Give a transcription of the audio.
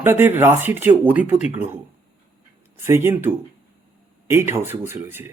আপনাদের রাশির যে অধিপতি গ্রহ সে কিন্তু 8 হাউসে বসে রয়েছে।